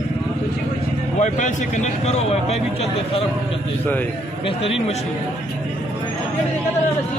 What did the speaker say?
Wifi से connect करो, wifi भी चलते, सारा कुछ चलते। सही। बेहतरीन मशीन है।